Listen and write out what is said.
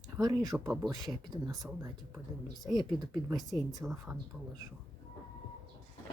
Вари жопа борщ, я піду на солдатів подивлюся. А я піду під басейн целофан положу.